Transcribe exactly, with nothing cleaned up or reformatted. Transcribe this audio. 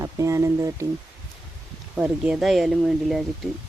അപ്പം ഞാനെന്ത് കാട്ടി, വർഗീയതായാലും വേണ്ടില്ല വെച്ചിട്ട്.